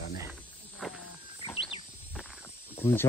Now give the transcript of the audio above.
ね。こんにちは。